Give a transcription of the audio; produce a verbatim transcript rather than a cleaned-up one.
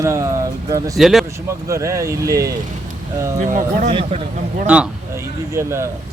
ವಿಗ್ರಹ. ಎಲ್ಲಿ? ಶಿವಮೊಗ್ಗದವ್ರೆ ಇಲ್ಲಿ ಆ, ಹಾಂ. ಇದಿದೆಯಲ್ಲ.